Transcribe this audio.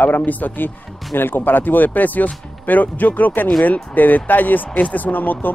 Habrán visto aquí en el comparativo de precios, pero yo creo que a nivel de detalles esta es una moto